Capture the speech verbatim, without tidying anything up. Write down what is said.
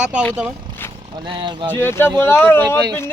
પાવું તમે. અને યાર જે તો બોલાવો.